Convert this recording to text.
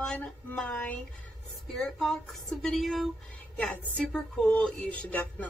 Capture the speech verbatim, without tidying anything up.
On my spirit box video. Yeah, it's super cool. You should definitely